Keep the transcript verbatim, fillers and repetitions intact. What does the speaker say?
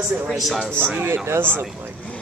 See, it does look like.